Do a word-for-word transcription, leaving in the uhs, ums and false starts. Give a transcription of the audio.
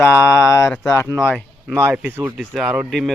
চার চার আট নয়, নয় পিস উঠতেছে। আরও ডিমের।